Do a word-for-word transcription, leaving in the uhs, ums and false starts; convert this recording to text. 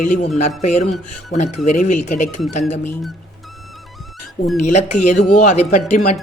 தெளிவும் நற்பெயரும் உனக்கு விரைவில் கிடைக்கும் தங்கமே. உன் இலக்கு எதுவோ அதை பற்றி மட்டும்.